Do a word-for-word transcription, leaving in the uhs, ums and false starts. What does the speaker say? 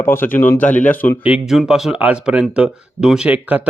पावसाची नोंद झालेली असून एक जून पासून आजपर्यंत दोनशे एकाहत्तर.